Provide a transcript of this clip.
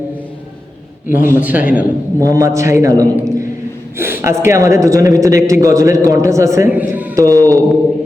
মোহাম্মদ শাহিন আলম। মোহাম্মদ শাহিন আলম। আজকে আমাদের দুজনের ভিতরে একটি গজলের কন্টেস্ট আছে, তো।